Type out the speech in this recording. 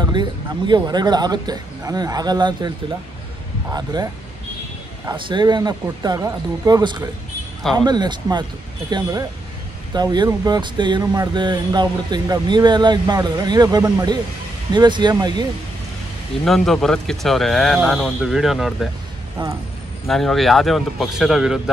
ಆಗಲಿ ನಮಗೆ ಹೊರೆಗಳಾಗುತ್ತೆ, ನಾನು ಆಗಲ್ಲ ಅಂತ ಹೇಳ್ತಿಲ್ಲ. ಆದರೆ ಆ ಸೇವೆಯನ್ನು ಕೊಟ್ಟಾಗ ಅದು ಉಪಯೋಗಿಸ್ಕೊಳ್ಳಿ, ಆಮೇಲೆ ನೆಕ್ಸ್ಟ್ ಮಾತು. ಯಾಕೆಂದರೆ ತಾವು ಏನು ಉಪಯೋಗಿಸ್ದೆ, ಏನು ಮಾಡಿದೆ, ಹೆಂಗಾಗ್ಬಿಡುತ್ತೆ, ಹಿಂಗಾಗಿ ನೀವೇ ಎಲ್ಲ ಇದು ಮಾಡಿದ್ರೆ, ನೀವೇ ಗೌರ್ಮೆಂಟ್ ಮಾಡಿ, ನೀವೇ CM ಆಗಿ. ಇನ್ನೊಂದು ಭರತ್ ಕಿಚ್ಚ ಅವರೇ, ನಾನು ಒಂದು ವಿಡಿಯೋ ನೋಡಿದೆ. ನಾನು ಇವಾಗ ಯಾವುದೇ ಒಂದು ಪಕ್ಷದ ವಿರುದ್ಧ.